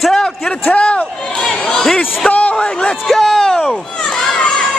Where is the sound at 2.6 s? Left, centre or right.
Centre.